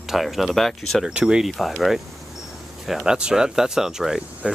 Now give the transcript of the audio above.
Tires. Now the back you said are 285, right? Yeah, that sounds right.